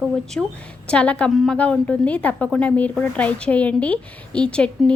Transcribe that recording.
చాలా కమ్మగా ఉంటుంది. తప్పకుండా మీరు కూడా ట్రై చేయండి ఈ చట్నీ.